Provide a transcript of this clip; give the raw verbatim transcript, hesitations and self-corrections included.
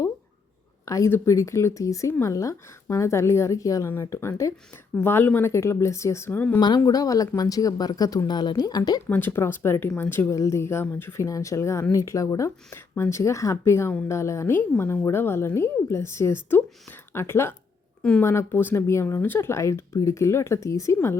ఐదు పిడికిళ్ళు తీసి మళ్ళీ మన తల్లిగారికి ఇవ్వాలన్నట్టు. అంటే వాళ్ళు మనకి ఎట్లా బ్లెస్ చేస్తున్నారో మనం కూడా వాళ్ళకి మంచిగా బరకత్ ఉండాలని, అంటే మంచి ప్రాస్పెరిటీ, మంచి వెల్దీగా, మంచి ఫినాన్షియల్గా అన్నిట్లా కూడా మంచిగా హ్యాపీగా ఉండాలి అని మనం కూడా వాళ్ళని బ్లెస్ చేస్తూ అట్లా మనకు పోసిన బియ్యంలో నుంచి అట్లా ఐదు పిడికిళ్ళు అట్లా తీసి మళ్ళీ.